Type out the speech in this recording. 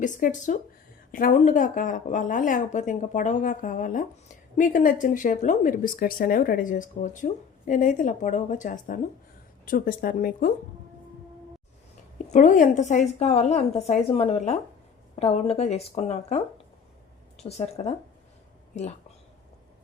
Biscuits రౌండ్గా కావాలా లేకపోతే ఇంకా పొడవుగా కావాలా, మీకు నచ్చిన షేప్లో మీరు బిస్కెట్స్ అనేవి రెడీ చేసుకోవచ్చు. నేనైతే ఇలా పొడవుగా చేస్తాను, చూపిస్తాను మీకు. ఇప్పుడు ఎంత సైజు కావాలో అంత సైజు మనం ఇలా రౌండ్గా చేసుకున్నాక చూసారు కదా, ఇలా.